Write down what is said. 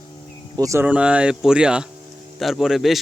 প্রচারণায় পড়িয়া তারপরে বেশ।